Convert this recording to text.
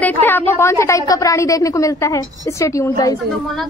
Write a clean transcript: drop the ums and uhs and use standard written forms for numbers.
देखते हैं आपको कौन से टाइप का प्राणी देखने को मिलता है। Stay tuned guys.